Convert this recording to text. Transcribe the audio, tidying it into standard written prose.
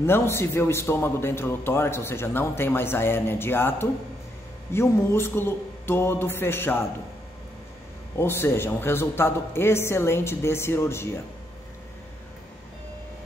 Não se vê o estômago dentro do tórax, ou seja, não tem mais a hérnia de hiato, e o músculo todo fechado. Ou seja, um resultado excelente de cirurgia.